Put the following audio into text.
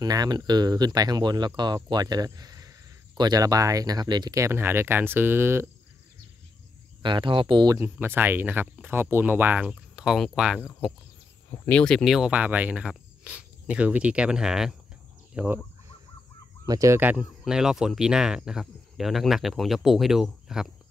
น้ำมันเอ่อขึ้นไปข้างบน แล้วก็กว่าจะระบายนะครับเลยจะแก้ปัญหาโดยการซื้อ ท่อปูนมาใส่นะครับ ท่อปูนมาวางท่อกว้าง6 นิ้ว10 นิ้วก็ว่าไปนะครับ นี่คือวิธีแก้ปัญหา เดี๋ยว มาเจอกันในรอบฝนปีหน้านะครับ เดี๋ยวหนักๆเดี๋ยวผมจะปลูกให้ดูนะครับ